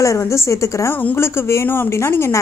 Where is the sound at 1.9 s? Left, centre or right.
Left.